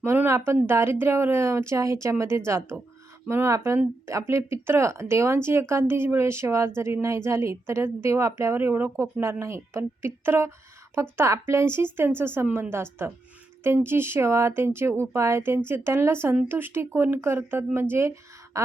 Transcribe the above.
म्हणून आपण दारिद्र्यावरच्या ह्याच्यामध्ये जातो. म्हणून आपण आपले पित्र देवांची एखादी वेळेस सेवा जरी नाही झाली तरी देव आपल्यावर एवढं कोपणार नाही. पण पित्र फक्त आपल्याशीच त्यांचा संबंध असतं. त्यांची सेवा, त्यांचे उपाय, त्यांना संतुष्टी कोण करतात म्हणजे.